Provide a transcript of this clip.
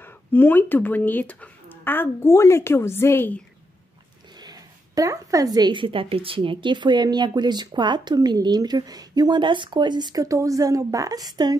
Muito bonito. A agulha que eu usei pra fazer esse tapetinho aqui foi a minha agulha de 4 milímetros. E uma das coisas que eu tô usando bastante.